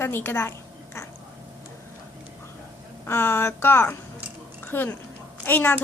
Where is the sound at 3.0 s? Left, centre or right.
Left.